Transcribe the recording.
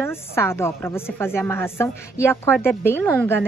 Trançado, ó, pra você fazer a amarração. E a corda é bem longa, né?